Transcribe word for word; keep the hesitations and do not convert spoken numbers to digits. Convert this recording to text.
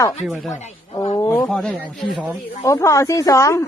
ซื้อไว้แล้ว โอ้ พ่อได้เอาสี่สอง โอ้พ่อสี่สอง